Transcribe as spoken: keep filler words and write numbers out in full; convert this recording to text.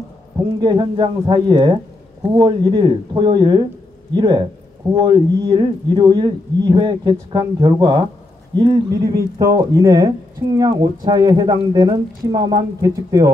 붕괴 현장 사이에 구월 일일 토요일 일 회, 구월 이일 일요일 이 회 계측한 결과 일 밀리미터 이내 측량 오차에 해당되는 침하만 계측되어.